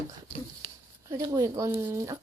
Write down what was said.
그리고 이건.